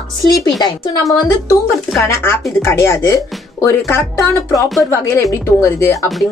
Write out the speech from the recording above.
Sleepy time. So நம்ம வந்து தூங்குறதுக்கான app இது கிடையாது. ஒரு கரெக்டான ப்ராப்பர் வகையில எப்படி தூங்குறது.